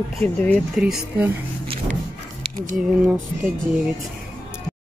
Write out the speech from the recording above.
2399.